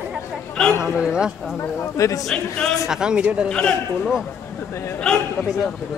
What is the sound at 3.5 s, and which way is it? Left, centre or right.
Speech, centre.